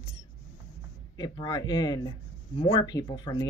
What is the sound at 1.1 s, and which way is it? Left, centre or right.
Speech, centre.